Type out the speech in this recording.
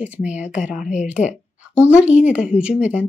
Etməyə qərar verdi. Onlar yenə də hücum edən.